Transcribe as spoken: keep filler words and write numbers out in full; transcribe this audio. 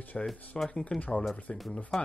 Bluetooth so I can control everything from the phone.